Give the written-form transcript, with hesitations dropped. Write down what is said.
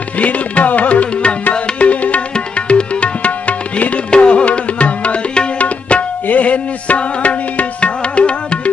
فیر بہوڑ نہ مریے، فیر بہوڑ نہ مریے، ایہہ نسانی سادھ۔